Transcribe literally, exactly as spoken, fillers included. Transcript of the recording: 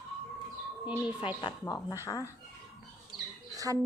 ไม่มีไฟตัดหมอกนะคะ คัน